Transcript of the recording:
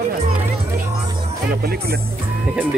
Con la película.